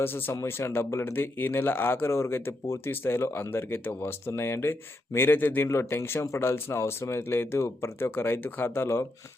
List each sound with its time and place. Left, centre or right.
0.0 s speech: left
5.6 s speech: left